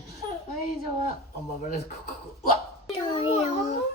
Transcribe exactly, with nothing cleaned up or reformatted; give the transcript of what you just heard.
아이 좋아. 엄마 발에서 쿡쿡. 우와.